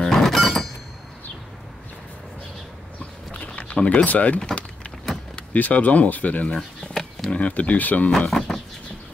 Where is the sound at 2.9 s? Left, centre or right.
Left.